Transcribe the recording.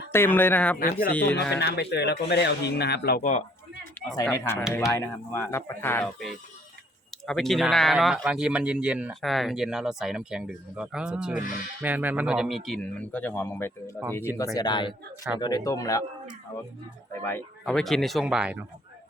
เต็มเลยนะครับ น้ำที่เรา FC ต้มก็เป็น นะ น้ำใบเตยแล้วก็ไม่ได้เอาทิ้งนะครับ เราก็เอาใส่ในถังนี้ไว้นะครับเพราะว่า รับประทาน เราไป เอาไปกินอยู่นาเนาะ บางทีมันเย็นๆอะ ใช่ มันเย็นแล้วเราใส่น้ำแข็งดื่มมันก็สดชื่นมัน แมนแมนมันหอม ก็จะมีกลิ่นมันก็จะหอมของใบเตยเรา หอมกลิ่น เททิ้งก็เสียดาย ใบเตยครับ มันก็ได้ต้มแล้วเอาไปไว้ เอาไปกินในช่วงบ่ายเนาะ